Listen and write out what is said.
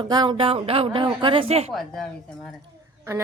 ગાઉ ડાઉ ડાઉ ડાઉ કરે છે. અને.